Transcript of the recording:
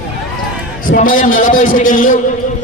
సమయం 40 సెకండ్లు.